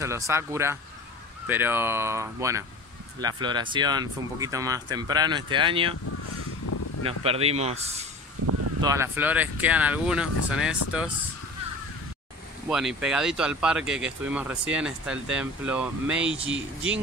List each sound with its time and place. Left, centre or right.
0.0 s speech: centre
6.7 s a sound: left
7.1 s speech: centre
8.4 s a sound: right
8.8 s speech: centre
12.6 s speech: centre